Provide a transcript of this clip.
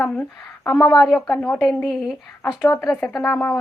అమ్మవారి యొక్క 108 అష్టోత్తర శతనామ.